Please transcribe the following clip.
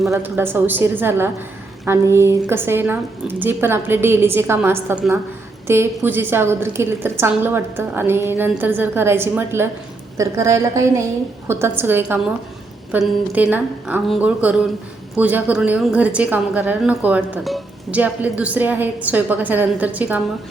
मला थोडासा उशीर झाला आणि कसं आहे ना, जे पण आपले डेलीचे कामं असतात ना, ते पूजेच्या अगोदर केले तर चांगलं वाटतं आणि नंतर जर करायची म्हटलं तर करायला काही नाही, होतात सगळे कामं. पण ते ना आंघोळ करून पूजा करून येऊन घरचे कामं करायला नको वाटतात. जे आपले दुसरे आहेत स्वयंपाकाच्या नंतरची कामं.